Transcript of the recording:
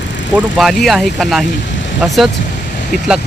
कोण वाली आहे का नाही, असंच इथला.